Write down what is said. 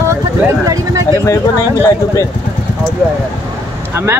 खतरों के खिलाड़ी में मैं अरे मेरे को नहीं मिला, चुप रे। मैम।